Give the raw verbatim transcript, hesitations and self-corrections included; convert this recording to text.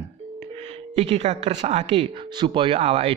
Iki kakersakake supaya awake.